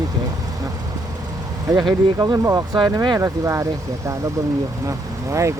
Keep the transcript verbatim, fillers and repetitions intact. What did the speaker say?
เฉยๆนะ ถ้าอยากให้ดีก็เอาเงินมาออกซอยนะแม่เราสิว่าเด้เสียตาเราเบิ่งอยู่นะไว้